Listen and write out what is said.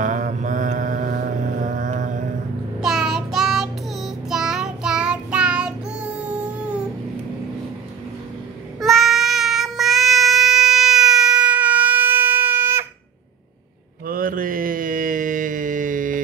Mama. Da da da da da. Mama. Hore.